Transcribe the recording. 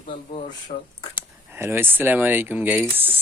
Hello, আসসালামু আলাইকুম guys.